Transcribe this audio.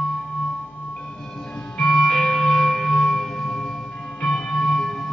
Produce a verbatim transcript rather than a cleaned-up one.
(no speech)